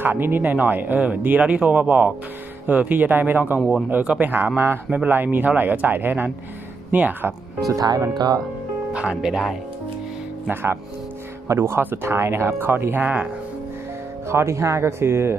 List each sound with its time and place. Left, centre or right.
0.0 s speech: right
7.6 s speech: right
8.1 s speech: right
9.1 s speech: centre
10.5 s speech: right
14.3 s speech: right